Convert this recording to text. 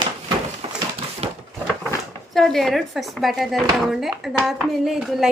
So ಅದೆರಡು first ಬಾಟಾದಲ್ಲಿ ತೊಗೊಂಡೆ. ಅದಾದಮೇಲೆ ಇದು.